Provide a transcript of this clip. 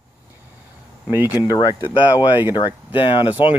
I mean, you can direct it that way, you can direct it down, as long as